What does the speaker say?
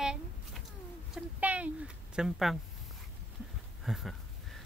真棒，真棒。